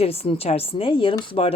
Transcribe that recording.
Tenceresinin içerisine yarım su bardağı